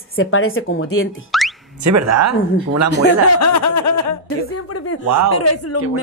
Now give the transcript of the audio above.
Se parece como diente. Sí, ¿verdad? Como una muela. Yo siempre pienso, pero es lo